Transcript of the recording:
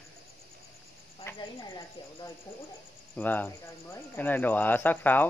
Khóa giấy này là kiểu đời cũ đấy. Vâng. Đời mới. Cái này đỏ sắc pháo.